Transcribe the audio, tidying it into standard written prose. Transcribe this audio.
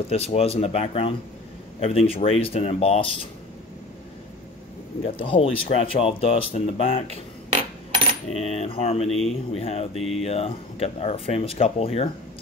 What this was in the background. Everything's raised and embossed. We got the Holy Scratch Off dust in the back. And Harmony, we have the got our famous couple here.